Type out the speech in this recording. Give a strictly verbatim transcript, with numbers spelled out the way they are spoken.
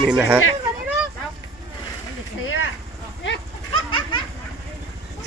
นี่นะฮะ